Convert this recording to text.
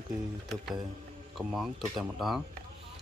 គឺទើបតែកំងទើបតែមកដល់។